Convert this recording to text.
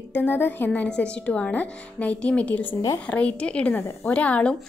കിട്ടുന്നത് എന്നനുസരിച്ചിട്ടുമാണ് nightie മെറ്റീരിയൽസിന്റെ rate ഇടുന്നത്. ഒരാളും.